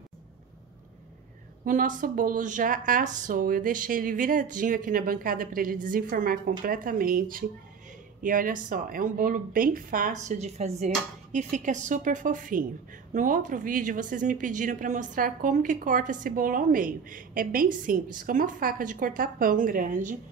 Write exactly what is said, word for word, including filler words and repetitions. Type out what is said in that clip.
O nosso bolo já assou, eu deixei ele viradinho aqui na bancada para ele desenformar completamente. E olha só, é um bolo bem fácil de fazer e fica super fofinho. No outro vídeo, vocês me pediram para mostrar como que corta esse bolo ao meio. É bem simples, com uma faca de cortar pão grande.